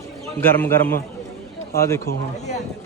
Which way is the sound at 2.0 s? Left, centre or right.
Left.